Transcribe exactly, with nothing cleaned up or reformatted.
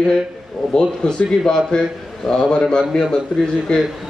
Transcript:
है। बहुत खुशी की बात है, हमारे माननीय मंत्री जी के।